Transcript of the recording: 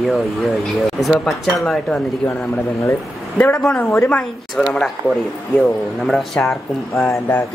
അയ്യോ അയ്യോ അയ്യോ. സോ പച്ചവെള്ളമായിട്ട് വന്നിരിക്കുവാണ് നമ്മുടെ പെങ്ങള്. ഇതെവിടെ പോണ? ഒരു മൈ. സോ നമ്മുടെ അക്വേറിയം, യോ നമ്മുടെ ഷാർക്കും എന്താ.